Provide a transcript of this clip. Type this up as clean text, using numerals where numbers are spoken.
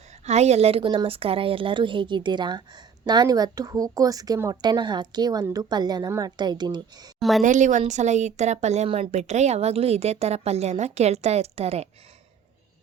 Hi, ಎಲ್ಲರಿಗೂ ನಮಸ್ಕಾರ. ಎಲ್ಲರೂ ಹೇಗಿದ್ದೀರಾ? ನಾನಿವತ್ತು ಹೂಕೋಸಿಗೆ ಮೊಟ್ಟೆನ ಹಾಕಿ ಒಂದು ಪಲ್ಯನ ಮಾಡ್ತಾಯಿದ್ದೀನಿ. ಮನೇಲಿ ಒಂದು ಸಲ ಈ ಥರ ಪಲ್ಯ ಮಾಡಿಬಿಟ್ರೆ ಯಾವಾಗಲೂ ಇದೇ ಥರ ಪಲ್ಯನ ಕೇಳ್ತಾ ಇರ್ತಾರೆ.